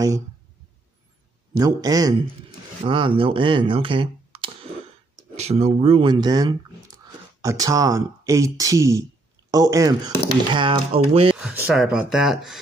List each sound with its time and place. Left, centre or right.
1.5 s speech: centre
11.3 s speech: centre